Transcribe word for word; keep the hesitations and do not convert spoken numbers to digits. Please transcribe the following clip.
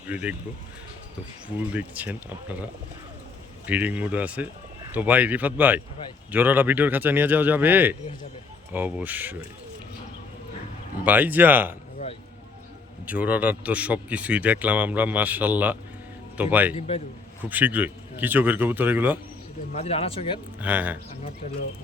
ঘুরে দেখবো। তো ফুল দেখছেন আপনারা, ব্রিডিং মোডে আছে। তো ভাই রিফাত ভাই, ভাই। জোড়াটা ভিডিওর কাছে নিয়ে যাওয়া যাবে? যাবে। অবশ্যই ভাইজান। ভাই। জোড়াটার তো সব কিছুই দেখলাম আমরা, মাশাল্লাহ। তো ভাই, ডিম পাই দেবো। খুব শীঘ্রই। কি চোখের কবুতর এগুলো? এটা মাঝে রানা চোখের। হ্যাঁ হ্যাঁ। আর নটটা হলো।